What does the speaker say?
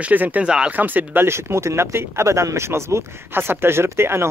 مش لازم تنزل على 5 بتبلش تموت النبتة، ابدا مش مزبوط حسب تجربتي أنا.